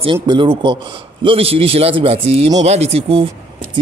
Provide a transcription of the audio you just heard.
Ti ń pè lórúkọ lóríṣiríṣi látìgbà tí Mohbad ti kú.